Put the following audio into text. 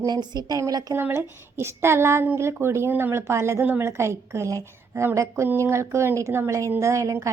Pregnancy ടൈമിലൊക്കെ നമ്മൾ ഇഷ്ടമല്ലെങ്കിൽ കൂടിയും നമ്മൾ പലതും നമ്മൾ കഴിക്കുമല്ലേ. നമ്മുടെ കുഞ്ഞുങ്ങൾക്ക് വേണ്ടിയിട്ട് നമ്മൾ എന്തായാലും.